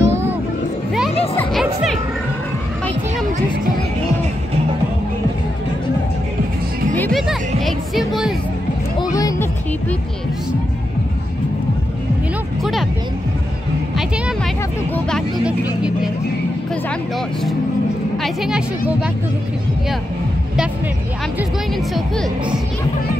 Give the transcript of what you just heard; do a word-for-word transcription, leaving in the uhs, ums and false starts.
No. Where is the exit? I think I'm just gonna go. Maybe the exit was over in the creepy place. You know, could have been. I think I might have to go back to the creepy place because I'm lost. I think I should go back to the creepy. Yeah, definitely. I'm just going in circles.